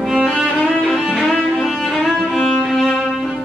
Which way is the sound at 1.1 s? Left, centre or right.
Centre.